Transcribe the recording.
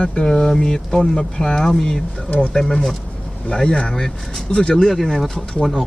เกอมีต้นมะพร้าวมีโอ้เต็มไปหมดหลายอย่างเลย รู้สึกจะเลือกยังไงว่าโทนออก